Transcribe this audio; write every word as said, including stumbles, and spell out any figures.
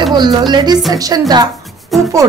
বলল লেডিস সেকশনটা উপরে।